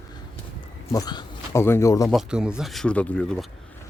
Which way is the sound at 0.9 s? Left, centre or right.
Centre.